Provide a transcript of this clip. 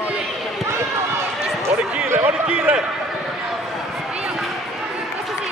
Oli kiire, oli kiire!